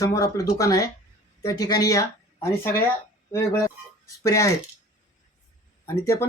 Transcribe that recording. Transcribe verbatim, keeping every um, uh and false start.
समोर आपलं दुकान आहे, त्या ठिकाणी या आणि सगळ्या वेगवेगळ्या स्प्रे आहेत आणि ते पण.